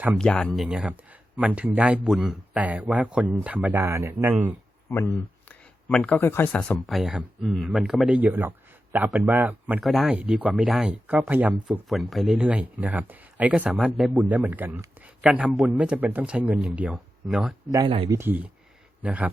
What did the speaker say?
ทำยานอย่างเงี้ยครับ มันถึงได้บุญแต่ว่าคนธรรมดาเนี่ยนั่ง มันก็ค่อยๆสะสมไปครับมันก็ไม่ได้เยอะหรอก แต่เอาเป็นว่ามันก็ได้ดีกว่าไม่ได้ ก็พยายามฝึกฝนไปเรื่อยๆนะครับอันนี้ก็สามารถได้บุญได้เหมือนกัน การทำบุญไม่จำเป็นต้องใช้เงินอย่างเดียวเนาะได้หลายวิธี นะครับ